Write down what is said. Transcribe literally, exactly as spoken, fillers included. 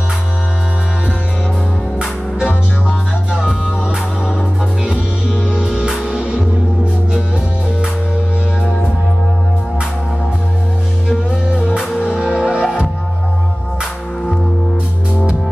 Don't you wanna go with me?